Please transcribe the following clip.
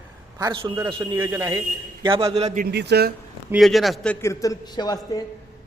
फार सुंदर असं नियोजन आहे. या बाजूला दिंडीचं नियोजन असतं, कीर्तन सेवा असते.